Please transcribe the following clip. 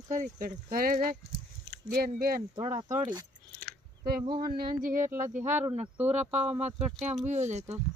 કરી ઘરે જાય બેન બેન તોડા તોડી તો એ મોહનને અંજી એટલાથી સારું ને ટોરા પાવામાં તો ટેમ વયો જાય તો.